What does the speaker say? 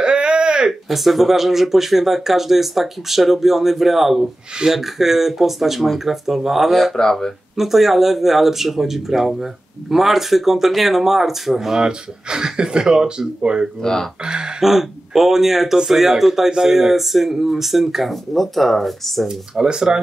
Ej! Ja sobie wyobrażam, że po świętach każdy jest taki przerobiony w realu, jak postać minecraftowa, ale... Ja prawy. No to ja lewy, ale przychodzi prawy. Martwy kontra... Nie no, martwy. Martwy. Te oczy twoje, kurwa. O nie, to ja tutaj daję synka. No tak, syn. Ale sranie.